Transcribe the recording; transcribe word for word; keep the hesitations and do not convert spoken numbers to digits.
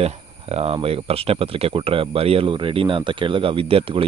ಆ, ಪ್ರಶ್ನೆ ಪತ್ರಿಕೆ ಕೊಟ್ಟರೆ ಬರೆಯಲು ರೆಡಿನಾ ಅಂತ ಕೇಳಿದಾಗ ವಿದ್ಯಾರ್ಥಿಗಳು.